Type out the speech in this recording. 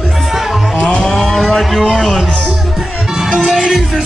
All right, New Orleans. The ladies are